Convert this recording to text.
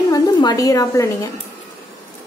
வந்து மடியிறாப்புல நீங்கள்.